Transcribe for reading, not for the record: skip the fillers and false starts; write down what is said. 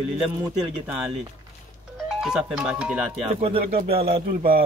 Li lè m monte l gentan ale. Se sa k fè m pa kite l atè a. E kote l kanpe a la tou l pa.